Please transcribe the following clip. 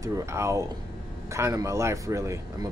Throughout kind of my life, really. I'm a